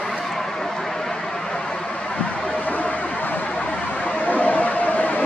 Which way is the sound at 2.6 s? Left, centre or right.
Left.